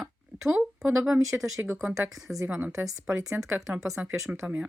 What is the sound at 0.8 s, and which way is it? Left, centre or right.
Speech, centre.